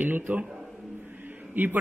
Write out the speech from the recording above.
Minuto. Y por